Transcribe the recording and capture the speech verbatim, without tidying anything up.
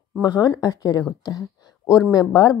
महान आश्चर्य होता है और मैं बार।